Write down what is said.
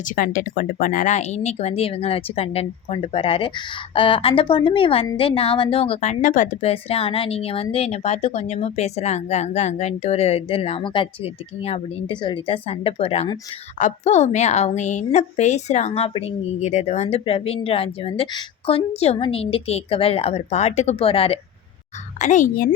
வச்சு கண்டென்ட் கொண்டு போனாரா, இன்றைக்கி வந்து இவங்களை வச்சு கண்டென்ட் கொண்டு போகிறாரு. அந்த பொண்ணுமே வந்து நான் வந்து உங்கள் கண்ணை பார்த்து பேசுகிறேன், ஆனால் நீங்கள் வந்து என்னை பார்த்து கொஞ்சமும் பேசலாம், அங்கே அங்கே அங்கன்ட்டு ஒரு இது இல்லாமல் கத்திக்கிட்டு இருக்கீங்க அப்படின்ட்டு சொல்லி தான் சண்டை போடுறாங்க. அப்போவுமே அவங்க என்ன பேசுகிறாங்க அப்படிங்கிறத வந்து பிரவீன்ராஜ் வந்து கொஞ்சமும் நின்று கேட்கவே இல்லை, அவர் பாட்டுக்கு போகிறாரு. ஆனால் என்ன